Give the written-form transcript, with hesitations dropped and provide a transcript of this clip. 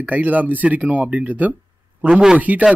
கையில் தான் விசிறிக்கணும் அப்படின்றது. ரொம்ப ஹீட்டாக.